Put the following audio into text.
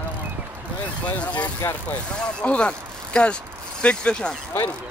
Fight him, fight him, Jared. You got to fight him. Hold on, guys. Big fish on. Fight him, Jared.